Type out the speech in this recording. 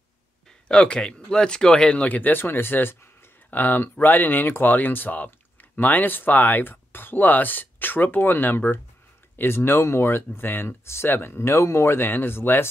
Okay, let's go ahead and look at this one. It says, write an inequality and solve. Minus 5 plus triple a number is no more than 7. No more than is less.